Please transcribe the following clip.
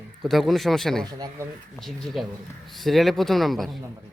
কোথাও কোনো সমস্যা নেই। সমস্যা নেই, একদম ঝিকঝিকা গরু। সিরিয়ালে প্রথম নাম্বার। প্রথম নাম্বার।